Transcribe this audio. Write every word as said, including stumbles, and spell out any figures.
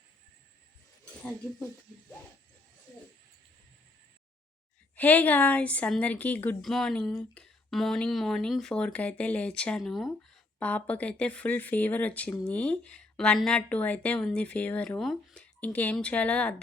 తగ్గిపోతుంది. Hey guys, అందరికీ good morning. Morning morning ఫోర్కి అయితే లేచాను. పాపకైతే ఫుల్ ఫీవర్ వచ్చింది. One not two అయితే ఉంది ఫీవరు. ఇంకేం చేయాలో అర్థం.